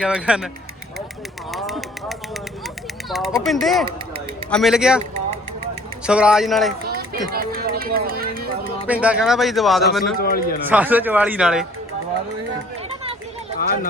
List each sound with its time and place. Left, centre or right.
0.0 s speech: centre
1.5 s a sound: centre
3.9 s run: centre
4.5 s speech: centre
6.1 s speech: centre
6.8 s music: right
7.3 s speech: right
8.9 s speech: centre
10.2 s a man's voice: left
10.7 s speech: centre